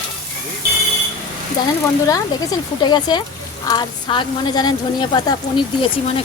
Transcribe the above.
জানেন বন্ধুরা, দেখেছেন ফুটে গেছে। আর শাক মানে জানেন ধনিয়া পাতা পনির দিয়েছি, মানে।